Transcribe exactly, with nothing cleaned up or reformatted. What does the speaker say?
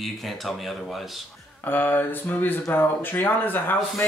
You can't tell me otherwise. Uh, this movie is about Triana's a housemaid.